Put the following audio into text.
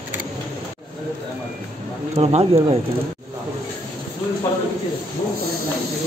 थोड़ा मार गिर भाई।